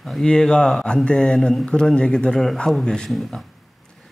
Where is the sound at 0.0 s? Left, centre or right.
Centre.